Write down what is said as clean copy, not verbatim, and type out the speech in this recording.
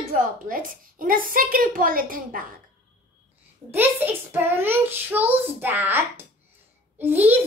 Droplets in the second polythene bag. This experiment shows that leaves